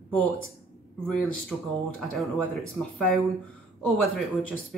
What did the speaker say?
but really struggled. I don't know whether it's my phone or whether it would just be